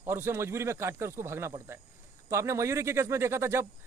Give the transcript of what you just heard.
और उसे मजबूरी में काट कर उसको भागना पड़ता है। तो आपने मयूरी के केस में देखा था, जब